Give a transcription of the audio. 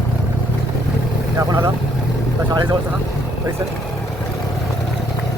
हे आपण आलो आता शाळेजवळचा हा परिसर.